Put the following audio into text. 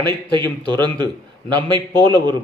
அனைத்தையும் துறந்து நம்மைப் போல ஒரு